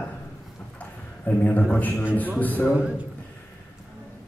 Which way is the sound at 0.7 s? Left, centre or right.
Left.